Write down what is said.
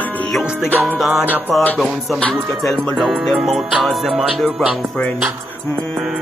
You stay young gone a far round. Some youth you tell me loud them out cause them are the wrong friend.